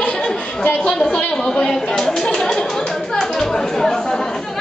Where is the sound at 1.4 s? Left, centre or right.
Left.